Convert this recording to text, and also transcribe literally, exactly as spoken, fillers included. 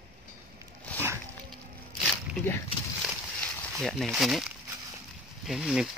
Ya. Ya, này cái này. Cái này.